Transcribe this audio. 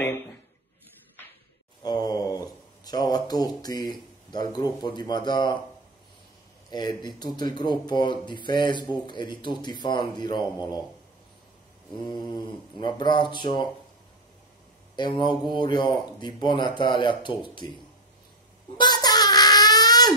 Oh, ciao a tutti dal gruppo di Madà e di tutto il gruppo di Facebook e di tutti i fan di Romolo. Un abbraccio e un augurio di buon Natale a tutti.